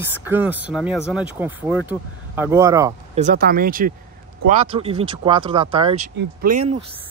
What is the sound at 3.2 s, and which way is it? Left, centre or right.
Speech, right.